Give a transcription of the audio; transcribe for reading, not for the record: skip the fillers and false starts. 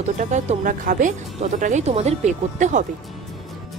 যত টাকায় তোমরা খাবে তত টাকাই তোমাদের পে করতে হবে।